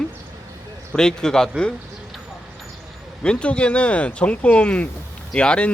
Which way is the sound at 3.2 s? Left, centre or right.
Centre.